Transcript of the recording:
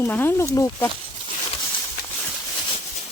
มาให้ลูกๆ ก่อน